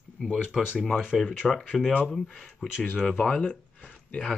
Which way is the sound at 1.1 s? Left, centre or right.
Centre.